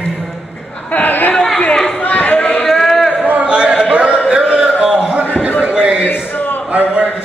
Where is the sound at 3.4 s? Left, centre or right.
Right.